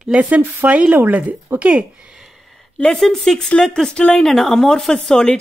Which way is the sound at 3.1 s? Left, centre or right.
Centre.